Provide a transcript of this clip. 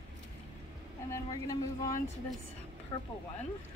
And then we're gonna move on to this purple one.